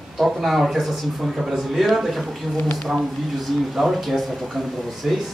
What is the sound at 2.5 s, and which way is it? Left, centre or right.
Speech, left.